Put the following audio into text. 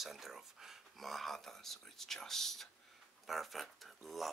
Center of Manhattan, so it's just perfect. Love.